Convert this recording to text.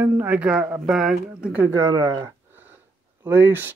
I got a bag. I think I got a Lay's.